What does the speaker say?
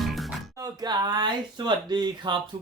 Hello guys สวัสดีครับทุก